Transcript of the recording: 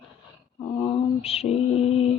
Om Shri.